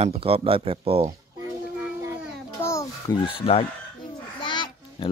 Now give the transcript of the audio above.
បានប្រកបដោយព្រះពរ គឺជាស្ដេច។